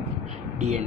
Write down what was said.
DNA.